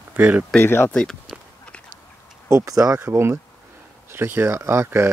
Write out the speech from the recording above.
Weer de PVA-tape op de haak gebonden, zodat je haak.